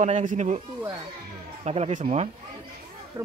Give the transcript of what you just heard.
Anaknya ke sini, Bu? Dua. Laki-laki semua?